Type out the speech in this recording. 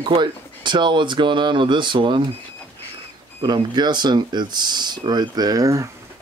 Quite tell what's going on with this one, but I'm guessing it's right there.